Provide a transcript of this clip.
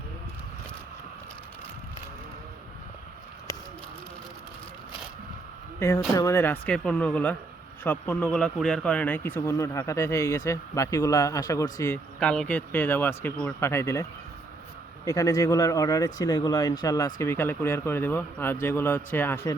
এই হচ্ছে আমাদের আজকের পণ্যগুলো। সব পণ্যগুলো কুরিয়ার করে নাই, কিছু পণ্য ঢাকাতে থেকে গেছে, বাকিগুলা আশা করছি কালকে পেয়ে যাবো আজকে পাঠাই দিলে। এখানে যেগুলোর অর্ডারে ছিল এগুলো ইনশাল্লাহ আজকে বিকালে কুরিয়ার করে দেবো, আর যেগুলো হচ্ছে আসে।